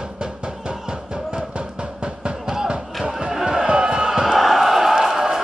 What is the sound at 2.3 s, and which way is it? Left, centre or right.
Music, centre.